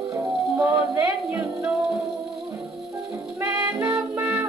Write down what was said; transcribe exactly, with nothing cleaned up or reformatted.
More than you know, man of my.